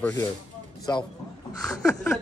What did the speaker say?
Over here. South.